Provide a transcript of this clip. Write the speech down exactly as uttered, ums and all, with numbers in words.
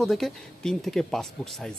থেকে তিন থেকে পাঁচ ফুট সাইজ।